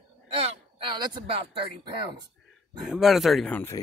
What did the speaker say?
Oh, that's about 30 pounds. About a 30-pound fish.